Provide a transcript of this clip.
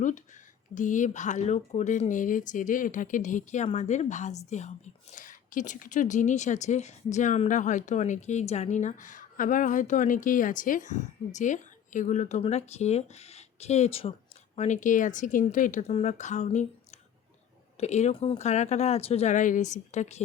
হলুদ দিয়ে ভালো করে নেড়ে চেড়ে এটাকে ঢেকে আমাদের ভাজতে হবে। কিছু কিছু জিনিস আছে যে আমরা হয়তো অনেকেই জানি না, আবার হয়তো অনেকেই আছে যে এগুলো তোমরা খেয়েছো, অনেকেই আছে কিন্তু এটা তোমরা খাওনি। তো এরকম কারা কারা আছো যারা এই রেসিপিটা খেয়ে।